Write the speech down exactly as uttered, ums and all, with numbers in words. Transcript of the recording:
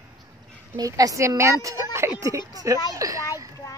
Make a cement. I think so. Dry, dry, dry.